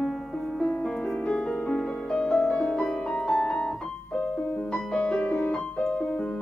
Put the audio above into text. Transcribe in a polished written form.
(no speech)